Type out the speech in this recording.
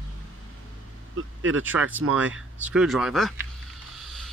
It attracts my screwdriver.